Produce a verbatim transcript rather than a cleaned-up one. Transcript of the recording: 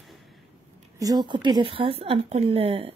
Je recopie les phrases، انقل.